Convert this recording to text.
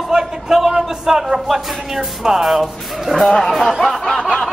Like the color of the sun reflected in your smile.